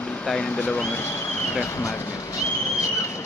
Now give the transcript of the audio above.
Bili tayo ng dalawang ref magnet.